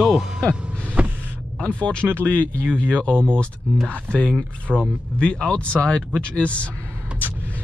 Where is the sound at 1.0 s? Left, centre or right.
Right.